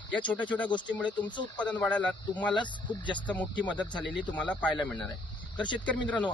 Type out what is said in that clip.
या छोट्या छोट्या गोष्टीमुळे तुमचं उत्पादन वाढायला तुम्हालाच खूप जास्त मोठी मदत झालेली तुम्हाला पाहायला मिळणार आहे. तर शेतकरी मित्रांनो.